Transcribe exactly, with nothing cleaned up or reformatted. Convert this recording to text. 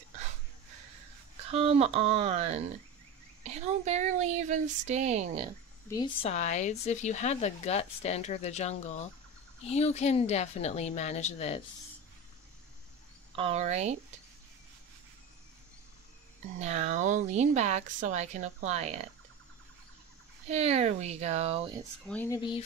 Come on. It'll barely even sting. Besides, if you had the guts to enter the jungle, you can definitely manage this. All right. Now lean back so I can apply it. There we go. It's going to be